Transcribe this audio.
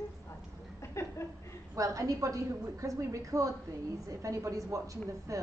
Well, anybody who, because we record these, if anybody's watching the film,